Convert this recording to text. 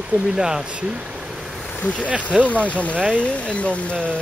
Combinatie. Moet je echt heel langzaam rijden en dan.